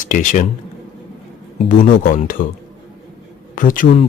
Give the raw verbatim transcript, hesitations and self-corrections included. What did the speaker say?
Station বুনো গন্ধ, প্রচণ্ড।